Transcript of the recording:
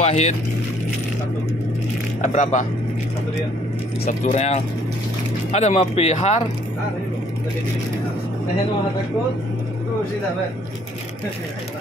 Wahid. Satu. Berapa? 1 real. 1 real. Ada ma fi har?